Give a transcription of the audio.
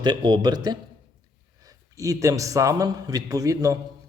Оберти і тим самим, відповідно,